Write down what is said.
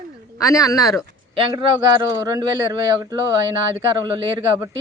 అని అన్నారు. వెంకట్రావు గారు 2021లో ఆయన అధికారంలో లేరు కాబట్టి.